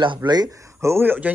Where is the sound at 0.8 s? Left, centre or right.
Right.